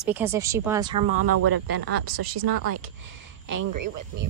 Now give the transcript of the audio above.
Because if she was, her mama would have been up, so she's not like angry with me.